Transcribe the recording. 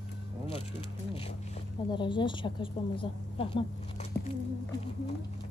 Ба дараҷааш чакаш бамаза. Раҳмат.